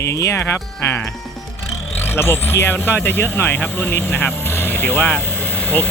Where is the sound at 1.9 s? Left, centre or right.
Left.